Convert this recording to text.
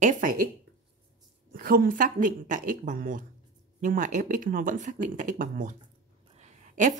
F phẩy x không xác định tại x bằng 1, nhưng mà fx nó vẫn xác định tại x bằng 1. F.